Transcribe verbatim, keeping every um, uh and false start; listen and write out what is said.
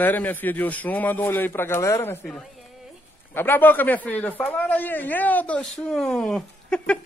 Galera, minha filha de Oxum, manda um olho aí pra galera, minha filha. Oiê. Abre a boca, minha filha. Falaram aí, eu, Oxum.